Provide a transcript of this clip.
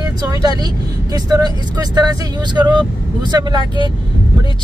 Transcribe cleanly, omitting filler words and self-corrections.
सोच डाली कि इस तरह इसको इस तरह से यूज़ करो, भूसा मिला के बड़ी।